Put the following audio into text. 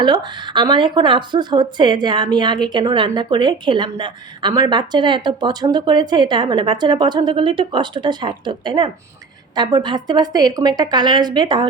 ভালো। আমার এখন আফসোস হচ্ছে যে আমি আগে কেন রান্না করে খেলাম না। আমার বাচ্চারা এত পছন্দ করেছে এটা, মানে বাচ্চারা পছন্দ করলেই তো কষ্টটা সার্থক, তাই না? তারপর ভাজতে ভাজতে এরকম একটা কালার আসবে, তাহলে।